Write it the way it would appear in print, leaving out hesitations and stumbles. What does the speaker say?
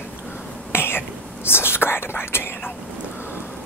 And subscribe to my channel.